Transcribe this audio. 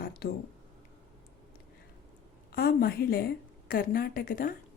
ಆ ಮಹಿಳೆ ಕರ್ನಾಟಕದ.